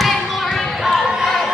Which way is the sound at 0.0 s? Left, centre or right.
Centre.